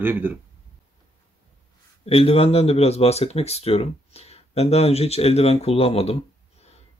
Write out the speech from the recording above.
Söyleyebilirim. Eldivenden de biraz bahsetmek istiyorum. Ben daha önce hiç eldiven kullanmadım.